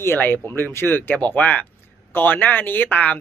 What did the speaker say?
อะไรผมลืมชื่อ แกบอกว่าก่อนหน้านี้ตาม